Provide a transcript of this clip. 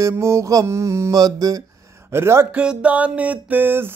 محمد رکھدا نت۔